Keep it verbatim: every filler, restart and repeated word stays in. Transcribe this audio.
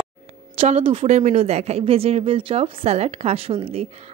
চলো দুপুরের মেনু দেখাই। Vegetable chop, salad, kasundi.